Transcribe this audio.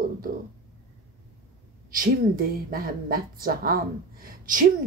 Kimdir Məhəmməd Cahan? Kimdir?